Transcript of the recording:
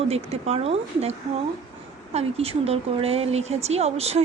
দেখতে পারো। দেখো আমি কি সুন্দর করে লিখেছি। অবশ্যই।